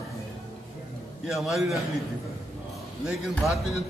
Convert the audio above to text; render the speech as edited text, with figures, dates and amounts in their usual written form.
ये हमारी रणनीति है। लेकिन भारतीय जनता